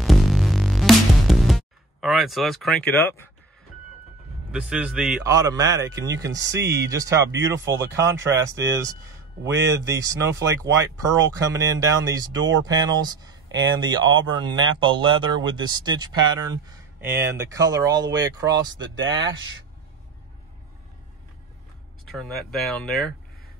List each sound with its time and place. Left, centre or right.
0.0 s music: centre
4.5 s speech: centre
9.7 s speech: centre
13.5 s speech: right
13.7 s speech: centre
22.0 s speech: centre